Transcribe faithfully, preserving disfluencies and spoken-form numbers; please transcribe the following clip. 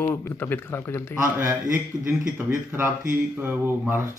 तबीयत खराब के चलते? हाँ, एक जिनकी तबीयत खराब थी वो महाराष्ट्र।